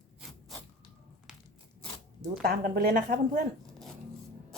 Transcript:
ดูตามกันไปเลยนะคะเพื่อนๆ